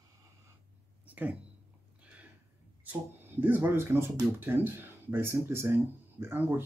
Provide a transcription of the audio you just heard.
Okay, so these values can also be obtained by simply saying the angle